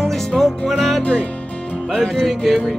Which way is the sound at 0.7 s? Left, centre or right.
Centre.